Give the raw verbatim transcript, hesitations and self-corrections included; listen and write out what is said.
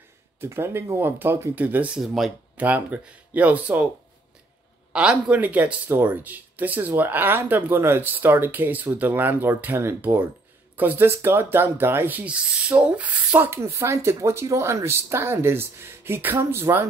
Depending who I'm talking to, this is my campground. Yo, so I'm going to get storage. This is what, and I'm going to start a case with the landlord-tenant board. Because this goddamn guy, he's so fucking frantic. What you don't understand is he comes round.